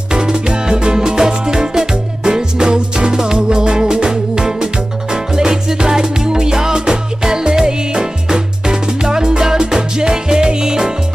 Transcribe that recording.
You invest in debt, there's no tomorrow. Places like New York, LA, London, JA.